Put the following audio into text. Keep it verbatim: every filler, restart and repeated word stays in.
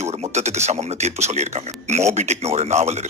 ஒரு முத்தத்துக்கு சமம்னு தீர்ப்பு சொல்லியிருக்காங்க. மோபிடிக்னு ஒரு நாவல் இருக்கு.